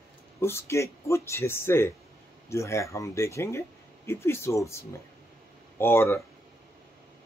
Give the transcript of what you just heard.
उसके कुछ हिस्से जो है हम देखेंगे एपिसोड्स में। और।